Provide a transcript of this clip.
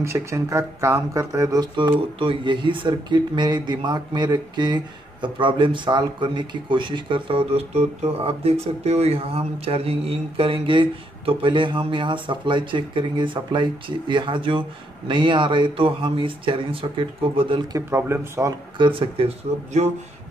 Section का काम करता है दोस्तों। तो यही सर्किट मेरे दिमाग में रख के प्रॉब्लम सॉल्व करने की कोशिश करता हूँ दोस्तों। तो आप देख सकते हो यहाँ हम चार्जिंग इन करेंगे तो पहले हम यहाँ सप्लाई चेक करेंगे। सप्लाई यहाँ जो नहीं आ रहे तो हम इस चार्जिंग सॉकेट को बदल के प्रॉब्लम सॉल्व कर सकते हैं। तो जो